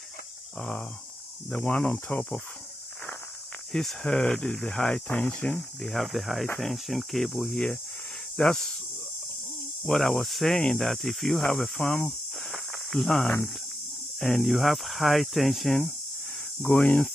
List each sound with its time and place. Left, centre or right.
0.6 s speech: centre
3.7 s speech: centre
5.0 s speech: left
5.6 s speech: centre
9.8 s speech: centre
16.7 s speech: centre